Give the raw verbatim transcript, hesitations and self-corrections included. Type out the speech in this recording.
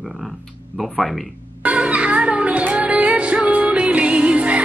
Don't fight me. I don't know what it truly means.